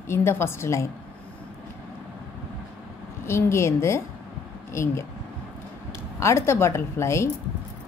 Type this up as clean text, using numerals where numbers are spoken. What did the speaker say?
இந்த first line இங்கேருந்து இங்கே. அடுத்த பட்டர்ஃப்ளை.